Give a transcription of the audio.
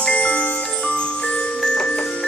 (no speech)